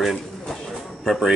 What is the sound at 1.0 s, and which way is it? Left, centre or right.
Speech, centre.